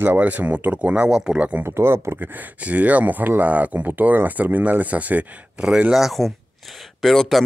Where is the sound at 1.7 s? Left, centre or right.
Right.